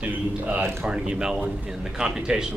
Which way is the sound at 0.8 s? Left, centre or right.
Centre.